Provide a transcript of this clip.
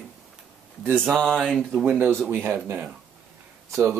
designed the windows that we have now. So the